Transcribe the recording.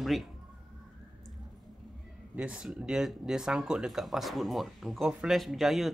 Brick. Dia sangkut dekat fastboot mode. Kau flash berjaya.